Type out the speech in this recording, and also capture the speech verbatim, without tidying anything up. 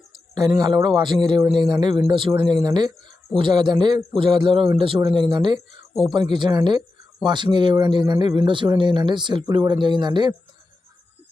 Dining హాల్లో కూడా washing area ఇవ్వడం జరిగిందండి. విండోస్ ఇవ్వడం జరిగిందండి. పూజా గది అండి. పూజా గదిలో విండోస్ ఇవ్వడం జరిగిందండి. ఓపెన్ కిచెన్ అండి. వాషింగ్ ఏరియా ఇవ్వడం జరిగిందండి. విండోస్ ఇవ్వడం జరిగిందండి. సెల్ఫ్లు ఇవ్వడం జరిగిందండి.